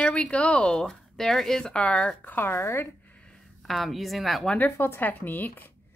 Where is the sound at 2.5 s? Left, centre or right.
Left.